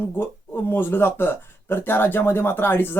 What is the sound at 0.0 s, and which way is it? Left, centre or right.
Speech, left.